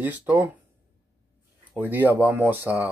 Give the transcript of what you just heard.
Listo. Hoy día vamos a